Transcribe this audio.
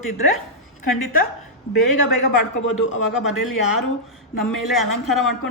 ಇದ್ದರೆ ಖಂಡಿತ ಬೇಗ ಬೇಗ ಬಾಡ್ಕೋಬೋದು. ಅವಾಗ ಮನೇಲಿ ಯಾರು ನಮ್ಮ ಮೇಲೆ ಅಲಂಕಾರ ಮಾಡ್ಕೊಂಡು.